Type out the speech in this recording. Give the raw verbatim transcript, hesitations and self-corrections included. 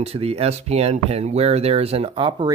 To the S P N pin where there is an operating.